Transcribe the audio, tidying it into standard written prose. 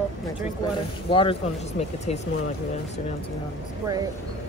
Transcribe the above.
Drink water. Water's going to just make it taste more like New Amsterdam, to be honest. Right.